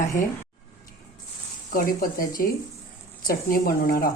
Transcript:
आहे. कढीपत्त्याची चटणी बनवणार आहोत.